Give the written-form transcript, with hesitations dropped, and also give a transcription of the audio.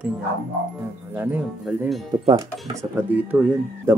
Yan. Yan, wala na yun. Tanggal na yun. Ito pa. Isa pa dito. Yan.